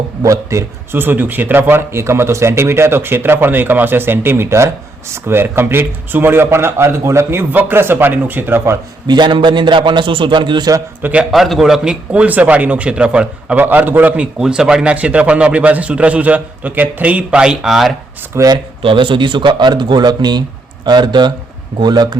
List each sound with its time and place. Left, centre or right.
0.2 s a man's voice: right
0.9 s speech: right
9.0 s speech: right
11.0 s speech: centre
11.3 s a man's voice: centre
12.1 s speech: right
13.6 s speech: right
14.3 s a man's voice: centre
18.3 s speech: right
19.4 s speech: right